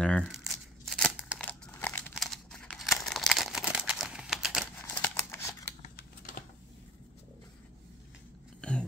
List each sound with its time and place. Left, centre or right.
0.0 s crumpling: centre
4.8 s scissors: centre
5.8 s typing: left
8.5 s a sound: centre